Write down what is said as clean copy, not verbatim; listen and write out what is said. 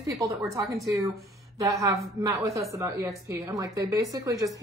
People that we're talking to that have met with us about EXP, I'm like, they basically just